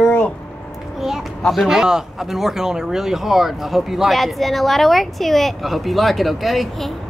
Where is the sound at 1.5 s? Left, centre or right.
Centre.